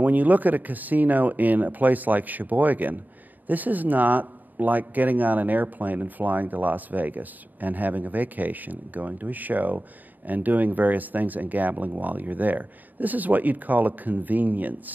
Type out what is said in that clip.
When you look at a casino in a place like Cheboygan, this is not like getting on an airplane and flying to Las Vegas and having a vacation, going to a show, and doing various things and gambling while you're there. This is what you'd call a convenience.